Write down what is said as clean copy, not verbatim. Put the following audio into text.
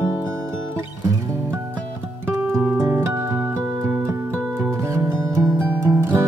(no speech)